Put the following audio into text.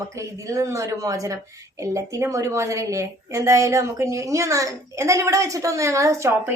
നമുക്ക് ഇതിൽ നിന്നൊരു മോചനം, എല്ലാത്തിനും ഒരു മോചനം ഇല്ലേ? എന്തായാലും നമുക്ക് ഇനി എന്തായാലും ഇവിടെ വെച്ചിട്ടൊന്നും ഞങ്ങൾ സ്റ്റോപ്പ്.